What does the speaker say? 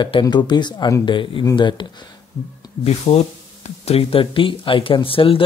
10 rupees, and in that before 3:30 I can sell.